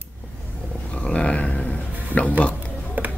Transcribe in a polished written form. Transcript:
hoặc là động vật.